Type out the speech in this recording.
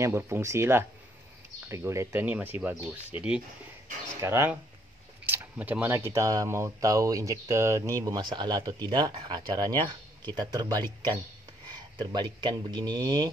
Berfungsi lah. Regulator ni masih bagus. Jadi sekarang macam mana kita mau tahu injektor ni bermasalah atau tidak? Caranya kita terbalikkan. Terbalikkan begini.